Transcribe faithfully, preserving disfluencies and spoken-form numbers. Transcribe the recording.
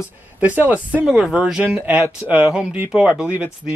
They sell a similar version at uh, Home Depot. I believe it's the